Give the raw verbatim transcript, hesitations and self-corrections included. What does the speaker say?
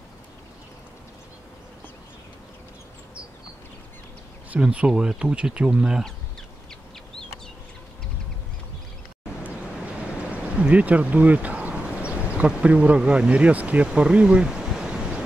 Свинцовая туча темная. Ветер дует, как при урагане, резкие порывы.